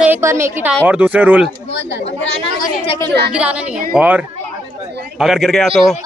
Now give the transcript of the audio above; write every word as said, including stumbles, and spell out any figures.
एक बार में एक ही टायर। और दूसरे rule? Second rule, गिराना नहीं है। और अगर गिर गया तो?